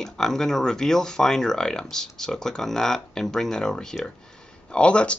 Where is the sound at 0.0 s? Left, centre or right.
Centre.